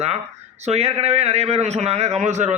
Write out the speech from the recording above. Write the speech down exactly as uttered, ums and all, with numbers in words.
தான். ஸோ ஏற்கனவே நிறைய பேர் வந்து சொன்னாங்க, கமல் சார்.